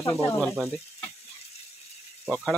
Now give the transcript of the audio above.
ପାଇଁ ବହୁତ ଭଲ ପାଆନ୍ତି। ପଖାଳ।